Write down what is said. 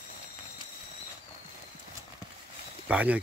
만약.